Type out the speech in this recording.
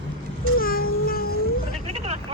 Продиктуйте, будь ласка.